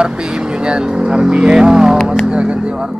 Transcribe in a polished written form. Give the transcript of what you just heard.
RPM nyo niyan. RPM. Oo, mas gaganda yung RPM.